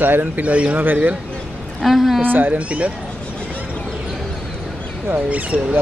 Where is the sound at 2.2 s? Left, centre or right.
Right.